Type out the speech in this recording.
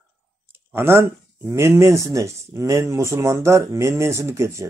Анан менменсинеш, мусулмандар менменсинип кетишет.